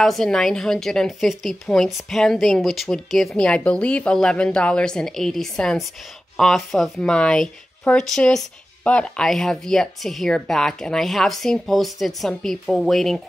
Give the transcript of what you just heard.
1,950 points pending, which would give me, I believe, $11.80 off of my purchase, but I have yet to hear back. And I have seen posted some people waiting.